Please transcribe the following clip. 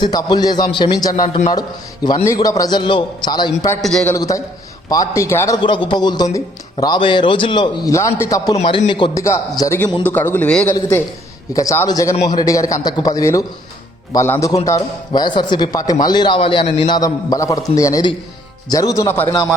తప్పులు చేసాం క్షమించండి అంటున్నాడు. ఇవన్నీ కూడా ప్రజల్లో చాలా ఇంపాక్ట్ చేయగలుగుతాయి. పార్టీ క్యాడర్ కూడా కుప్పకూలుతుంది. రాబోయే రోజుల్లో ఇలాంటి తప్పులు మరిన్ని కొద్దిగా జరిగి ముందుకు అడుగులు వేయగలిగితే ఇక చాలు, జగన్మోహన్ రెడ్డి గారికి అంతకు 10,000 వాళ్ళు అందుకుంటారు. వైఎస్ఆర్సీపీ పార్టీ మళ్ళీ రావాలి అనే నినాదం బలపడుతుంది అనేది జరుగుతున్న పరిణామాలు.